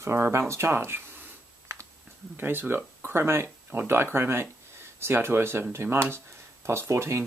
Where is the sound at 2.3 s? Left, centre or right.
Right.